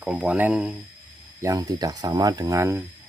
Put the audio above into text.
Komponen yang tidak sama dengan